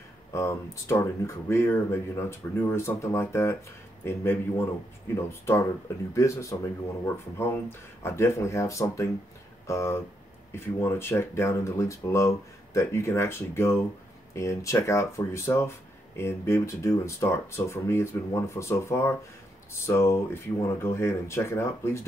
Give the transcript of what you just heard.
start a new career, maybe you're an entrepreneur or something like that, and maybe you want to, start a new business, or maybe you want to work from home. I definitely have something, if you want to check down in the links below, that you can actually go and check out for yourself and be able to do and start. So for me, it's been wonderful so far. So if you want to go ahead and check it out, please do.